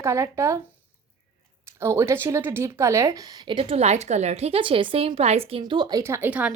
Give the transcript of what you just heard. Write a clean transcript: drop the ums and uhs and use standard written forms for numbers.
কালারটা ওইটা ছিল একটু ডিপ কালার, এটা একটু লাইট কালার, ঠিক আছে? সেম প্রাইস কিন্তু 800।